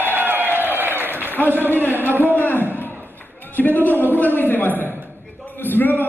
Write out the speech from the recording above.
Așa, bine, acum și pentru domnul, cum vă numiți dumneavoastră? Domnul.